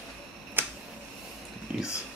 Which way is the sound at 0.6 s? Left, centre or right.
Right.